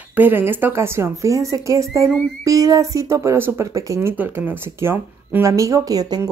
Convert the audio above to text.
Pero en esta ocasión, fíjense que este era un pedacito, pero súper pequeñito el que me obsequió un amigo que yo tengo.